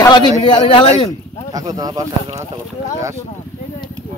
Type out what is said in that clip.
হালা দিন, হালা দিন। থাকলে তো বাসায়।